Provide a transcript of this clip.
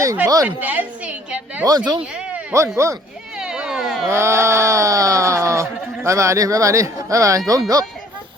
บน Dancing, cat dancing. บนสูงบนกว้าง ว้าว bye bye ดิ bye bye ดิ bye bye สูงจบ。